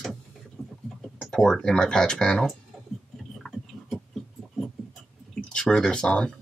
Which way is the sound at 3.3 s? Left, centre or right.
Centre.